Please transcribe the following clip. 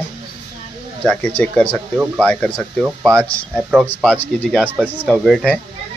जाके चेक कर सकते हो, बाय कर सकते हो। अप्रॉक्स 5 kg के आसपास इसका वेट है।